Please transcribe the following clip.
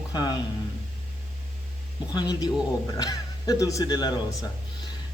Mukhang hindi uobra itong si De La Rosa.